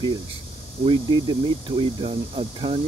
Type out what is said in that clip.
Bills. We did meet with an attorney.